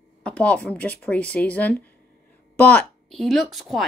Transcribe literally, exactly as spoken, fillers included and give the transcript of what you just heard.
apart from just pre-season. But he looks quite